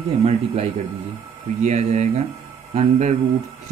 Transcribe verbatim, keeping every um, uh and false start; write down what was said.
है, मल्टीप्लाई कर दीजिए, तो ये आ जाएगा अंडर रूट।